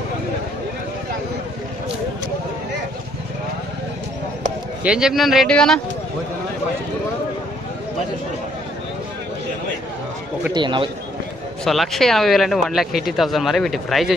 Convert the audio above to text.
ఏం చెప్పినాను రేటు గానా? 1.80. సో 1,80,000 అంటే 1,80,000 మరి వీటి ప్రైస్.